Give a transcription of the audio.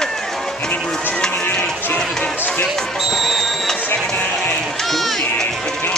And number 28, Jonathan Staten. Second down and 3 for the